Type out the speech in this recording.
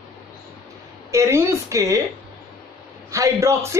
Arenes के hydroxy.